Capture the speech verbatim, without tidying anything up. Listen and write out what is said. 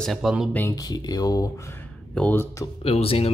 Exemplo, a Nubank, eu, eu, eu usei no